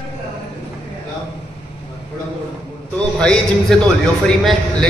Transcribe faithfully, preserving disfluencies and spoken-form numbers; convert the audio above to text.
तो भाई जिम से तो लियो फ्री में।